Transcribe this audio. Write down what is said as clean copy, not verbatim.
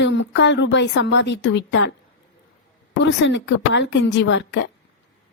3/4 ரூபாய் சம்பாதித்து விட்டாள். புருஷனுக்குப் பால் கஞ்சி வார்க்க.